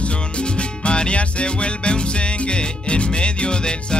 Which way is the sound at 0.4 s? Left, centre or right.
Left.